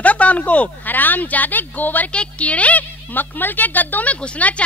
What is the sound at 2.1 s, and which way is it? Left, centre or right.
Speech, left.